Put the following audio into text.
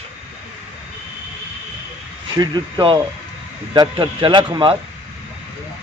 ଶ୍ରୀଯୁକ୍ତ ଡାକ୍ତର ଚେଲା କୁମାର।